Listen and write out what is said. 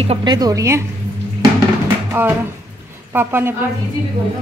कपड़े धो रही हैं और पापा ने अपने।